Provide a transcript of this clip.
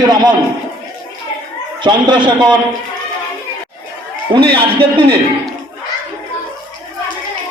রমন চন্দ্রশেখর, উনি আজকের দিনে।